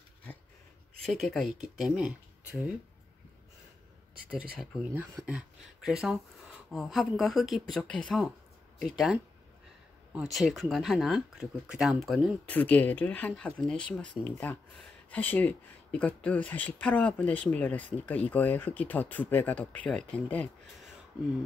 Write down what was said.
세 개가 있기 때문에 둘, 제대로 잘 보이나? 그래서 화분과 흙이 부족해서 일단 제일 큰 건 하나, 그리고 그 다음 거는 두 개를 한 화분에 심었습니다. 사실 이것도 사실 8호 화분에 심으려고 했으니까 이거에 흙이 더 두 배가 더 필요할 텐데.